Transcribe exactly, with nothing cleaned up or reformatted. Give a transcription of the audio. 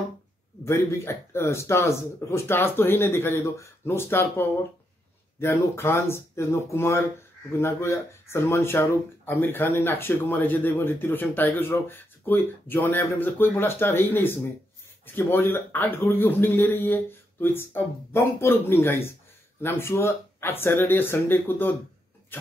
Very big stars, तो stars तो ही नहीं देखा जाए तो, no star power, there are no Khans, there no Kumar, ना कोई सलमान, शाहरुख, आमिर खान, ना अक्षय कुमार, अजय देवगन, ऋतिक रोशन, टाइगर श्रॉफ, कोई जॉन अब्राहम, कोई बड़ा स्टार है ही नहीं इसमें। इसके बावजूद आठ करोड़ की ओपनिंग ले रही है, तो it's a bumper opening guys. And I am sure आज सैटरडे संडे को तो।